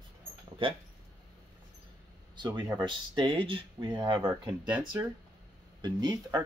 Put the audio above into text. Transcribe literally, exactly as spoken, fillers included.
Okay? So we have our stage, we have our condenser. Beneath our